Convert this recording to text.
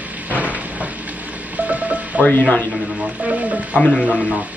Or you don't need them anymore. I need them. I'm in them.